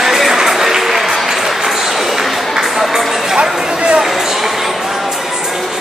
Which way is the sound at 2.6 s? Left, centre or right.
Centre.